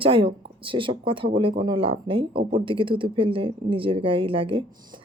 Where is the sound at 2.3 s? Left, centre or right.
Right.